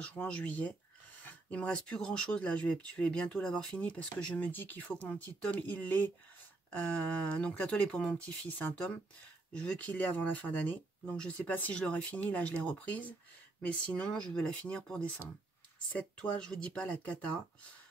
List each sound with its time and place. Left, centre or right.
0.0 s speech: centre
16.2 s speech: centre